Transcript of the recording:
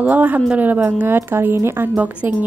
Alhamdulillah banget kali ini unboxingnya.